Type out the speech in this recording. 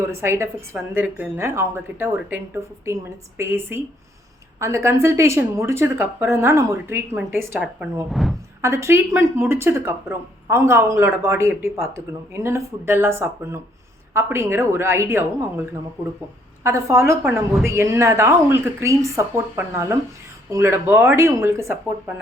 ஒரு side effects வந்திருக்குன்னு அவங்கக்கிட்ட ஒரு 10 to 15 minutes பேசி, அந்த கன்சல்டேஷன் முடிச்சதுக்கப்புறம் தான் நம்ம ஒரு ட்ரீட்மெண்ட்டே ஸ்டார்ட் பண்ணுவோம். அந்த ட்ரீட்மெண்ட் முடிச்சதுக்கப்புறம் அவங்க அவங்களோட பாடி எப்படி பார்த்துக்கணும், என்னென்ன ஃபுட்டெல்லாம் சாப்பிட்ணும் அப்படிங்கிற ஒரு ஐடியாவும் அவங்களுக்கு நம்ம கொடுப்போம். அதை ஃபாலோ பண்ணும்போது என்ன தான் உங்களுக்கு க்ரீம்ஸ் சப்போர்ட் பண்ணாலும் உங்களோட பாடி உங்களுக்கு சப்போர்ட் பண்ண.